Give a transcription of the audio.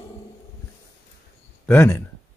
Burning.